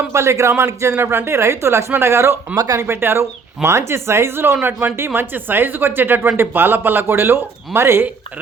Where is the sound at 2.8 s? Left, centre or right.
Right.